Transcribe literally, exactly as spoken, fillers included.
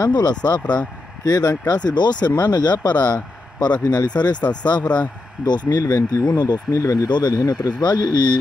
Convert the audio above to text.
La zafra, quedan casi dos semanas ya para, para finalizar esta zafra dos mil veintiuno dos mil veintidós del Ingenio Tres Valles y